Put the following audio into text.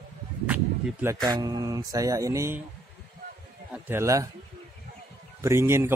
Di belakang saya ini adalah beringin.